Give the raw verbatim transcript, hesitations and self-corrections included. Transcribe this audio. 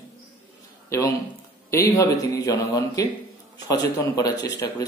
এবং এইভাবে তিনি জনগণকে সচেতন করার চেষ্টা করেছেন।